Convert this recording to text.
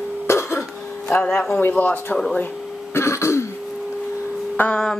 That one we lost totally.